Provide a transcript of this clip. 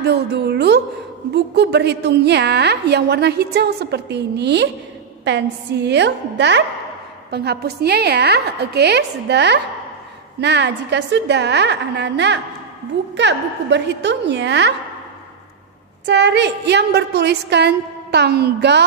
Ambil dulu buku berhitungnya yang warna hijau seperti ini, pensil dan penghapusnya ya. Oke, sudah. Nah, jika sudah, anak-anak buka buku berhitungnya, cari yang bertuliskan tanggal.